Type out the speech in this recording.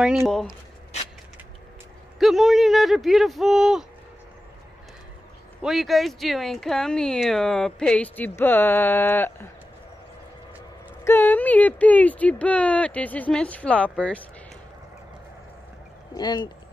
Morning. Good morning, other beautiful. What are you guys doing? Come here, pasty butt. Come here, pasty butt. This is Miss Floppers. And